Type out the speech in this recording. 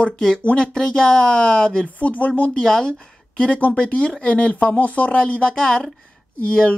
Porque una estrella del fútbol mundial quiere competir en el famoso Rally Dakar y el